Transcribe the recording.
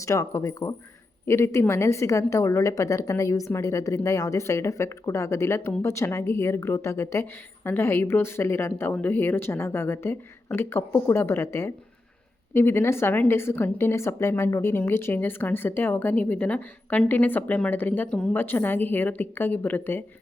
ಹಾಕೋಬೇಕು. ಈ ರೀತಿ ಮನೇಲಿ ಸಿಗೋಂಥ ಒಳ್ಳೊಳ್ಳೆ ಪದಾರ್ಥನ ಯೂಸ್ ಮಾಡಿರೋದ್ರಿಂದ ಯಾವುದೇ ಸೈಡ್ ಎಫೆಕ್ಟ್ ಕೂಡ ಆಗೋದಿಲ್ಲ. ತುಂಬ ಚೆನ್ನಾಗಿ ಹೇರ್ ಗ್ರೋತ್ ಆಗುತ್ತೆ. ಅಂದರೆ ಐಬ್ರೋಸಲ್ಲಿರೋಂಥ ಒಂದು ಹೇರು ಚೆನ್ನಾಗಾಗುತ್ತೆ, ಹಾಗೆ ಕಪ್ಪು ಕೂಡ ಬರುತ್ತೆ. ನೀವು ಇದನ್ನು 7 days continuous apply ಮಾಡಿ ನೋಡಿ, ನಿಮಗೆ ಚೇಂಜಸ್ ಕಾಣಿಸುತ್ತೆ. ಆವಾಗ ನೀವು ಇದನ್ನು ಕಂಟಿನ್ಯೂಸ್ ಅಪ್ಲೈ ಮಾಡೋದ್ರಿಂದ ತುಂಬ ಚೆನ್ನಾಗಿ ಹೇರು ತಿಕ್ಕಾಗಿ ಬರುತ್ತೆ.